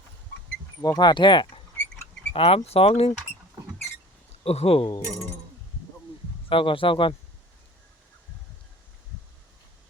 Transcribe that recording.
บ่พลาดแท้ สาม สอง หนึ่ง โอ้โห เซาก่อน เซาก่อน